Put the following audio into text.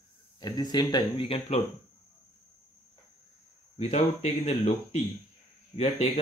At the same time, we can plot without taking the log t, we are taken.